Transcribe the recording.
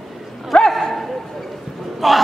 Press!